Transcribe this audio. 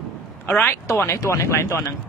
Alright តនេះតនេះកន្លែងតហ្នឹង។